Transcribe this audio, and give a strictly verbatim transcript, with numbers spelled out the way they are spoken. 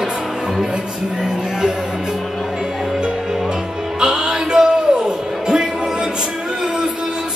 Right to the end. I know we would choose the